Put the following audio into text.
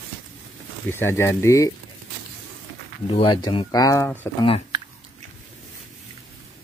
Bisa jadi 2 jengkal setengah.